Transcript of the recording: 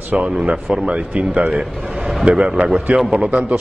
Una forma distinta de ver la cuestión. Por lo tanto,